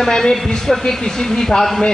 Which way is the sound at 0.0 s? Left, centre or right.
Centre.